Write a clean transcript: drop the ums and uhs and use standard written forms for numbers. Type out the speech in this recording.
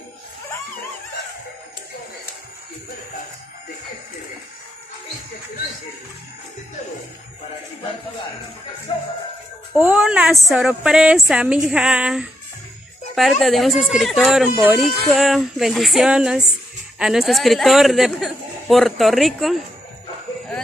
Una sorpresa, mija. Parte de un suscriptor boricua. Bendiciones a nuestro suscriptor de Puerto Rico.